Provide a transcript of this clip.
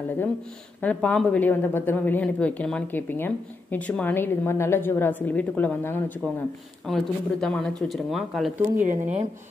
நல்லது. அதனால் பாம்பு வெளியே வந்தால் பத்திரமா வெளியே அனுப்பி வைக்கணுமான்னு கேட்பீங்க. நிச்சயமாக அணையில் இது மாதிரி நல்ல ஜீவராசிகள் வீட்டுக்குள்ளே வந்தாங்கன்னு வச்சுக்கோங்க, அவங்களை துன்புறுத்தாமல் அணைச்சி வச்சுருங்க. காலைல தூங்கி எழுந்தனே.